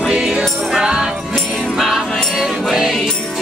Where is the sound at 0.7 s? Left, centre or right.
Centre.